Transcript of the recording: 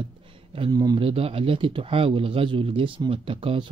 الممرضة التي تحاول غزو الجسم والتكاثر.